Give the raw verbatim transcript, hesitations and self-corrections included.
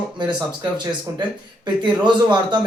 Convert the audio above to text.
మీరు సబ్స్క్రైబ్ చేసుకుంటే ప్రతిరోజు వార్త.